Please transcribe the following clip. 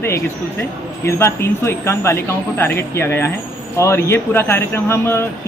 एक स्कूल से इस बार 351 बालिकाओं को टारगेट किया गया है और ये पूरा कार्यक्रम हम